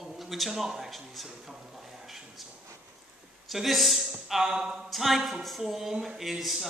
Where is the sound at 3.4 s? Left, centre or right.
Centre.